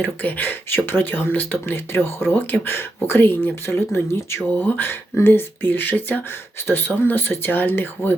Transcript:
Роки, що протягом наступних 3 років в Україні абсолютно нічого не збільшиться стосовно соціальних виплат.